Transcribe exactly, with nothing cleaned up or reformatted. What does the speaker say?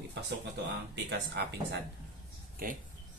Ipasok na to ang pikas kaping sad. Okay?